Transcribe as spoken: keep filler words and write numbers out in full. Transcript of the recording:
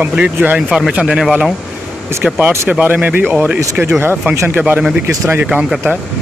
Complete जो है information देने वाला हूँ, इसके पार्ट्स के बारे में भी और इसके जो है फंक्शन के बारे में भी, किस तरह ये काम करता है।